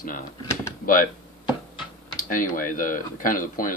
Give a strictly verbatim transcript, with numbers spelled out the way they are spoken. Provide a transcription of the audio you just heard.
Not. But anyway, the, the kind of the point.